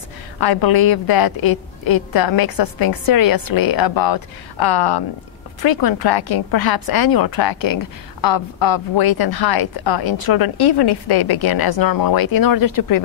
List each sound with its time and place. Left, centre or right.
0.4 s speech: left